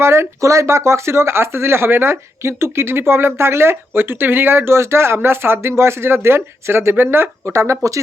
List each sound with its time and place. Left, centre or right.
0.0 s speech: right
7.5 s speech: right